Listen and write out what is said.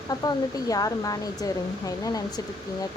அப்போ வந்துட்டு யார் மேனேஜர், என்ன நினச்சிட்டு இருக்கீங்க?